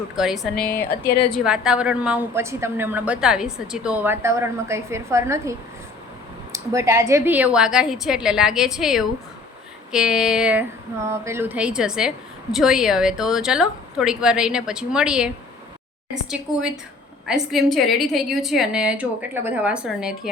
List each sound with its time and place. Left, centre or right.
0.2 s a woman's voice: centre
0.5 s speech: left
1.3 s a woman's voice: centre
16.3 s a woman's voice: centre